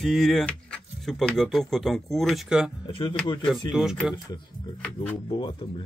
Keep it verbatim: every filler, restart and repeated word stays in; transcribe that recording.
Эфире. Всю подготовку, там курочка. А что такое у тебя картошка. Синенькое все? Как-то голубовато, блин.